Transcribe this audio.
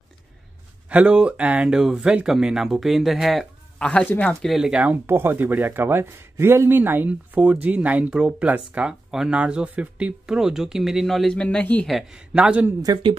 Hello and welcome, मेरा नाम भूपेंद्र है। आज मैं आपके लिए लेके आया हूँ बहुत ही बढ़िया cover Realme 9 4G 9 Pro Plus का और Narzo 50 Pro, जो कि मेरी नॉलेज में नहीं है। Narzo 50।